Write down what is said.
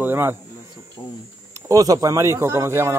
Lo demás. O sopa de marisco, como se llama.